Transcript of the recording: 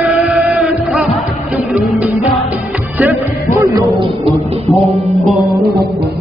다 죽는다. 제폴로.